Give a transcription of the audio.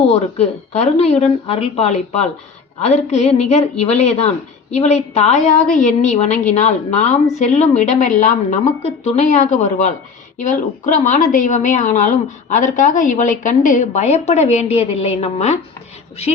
ஓருக்கு கருணையுடன் அருள் பாலிப்பாள். அதற்கு நிகர் இவளேதான். இவளை தாயாக எண்ணி வணங்கினால் நாம் செல்லும் இடமெல்லாம் நமக்கு துணையாக வருவாள். இவள் உக்கிரமான தெய்வமே ஆனாலும் அதற்காக இவளை கண்டு பயப்பட வேண்டியதில்லை. நம்ம ஸ்ரீ.